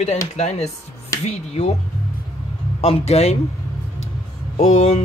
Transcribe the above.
Wieder ein kleines Video am Game. Und